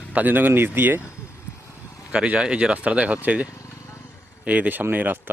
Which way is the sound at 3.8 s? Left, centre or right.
Left.